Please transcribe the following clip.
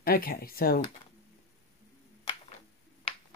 Okay, so.